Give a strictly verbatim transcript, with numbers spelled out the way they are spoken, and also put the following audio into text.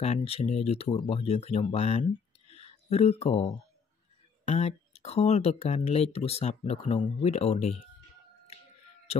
កាន់ Channel YouTube របស់យើងខ្ញុំបាន ឬក៏អាច call ទៅកាន់លេខទូរស័ព្ទនៅក្នុងវីដេអូនេះ។